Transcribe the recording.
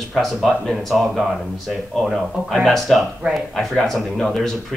Press a button and it's all gone, and you say, oh no, I messed up. Right. I forgot something. No, there's a